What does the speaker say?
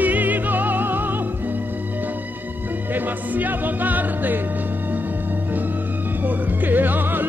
Demasiado tarde, porque al